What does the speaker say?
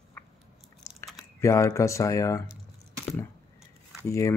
प्यार का साया, ये।